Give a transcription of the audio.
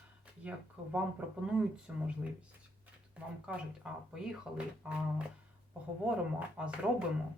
Як вам пропонують цю можливість. Вам кажуть: "А поїхали, а поговоримо, а зробимо".